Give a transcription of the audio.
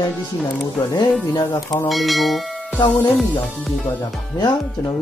သိရှိနိုင်မှုအတွက်လည်း ဘေးနားကခေါင်းလောင်းလေးကို တာဝန်နဲ့မိအောင်တီးပေးသွားကြပါခင်ဗျာ။ ကျွန်တော်